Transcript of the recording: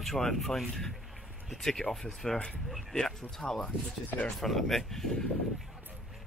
Try and find the ticket office for the actual tower, which is here in front of me.